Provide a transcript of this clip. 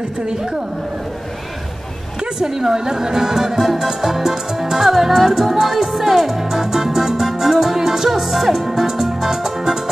Este disco? ¿Quién se anima a bailar merengue por acá? A ver, cómo dice. Lo que yo sé.